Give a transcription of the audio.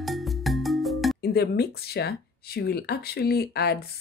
In the mixture, she will actually add